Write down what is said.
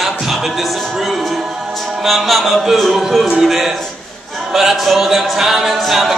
My papa disapproved, my mama boo-hooed it, but I told them time and time.